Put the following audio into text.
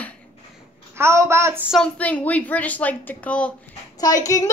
How about something we British like to call taking the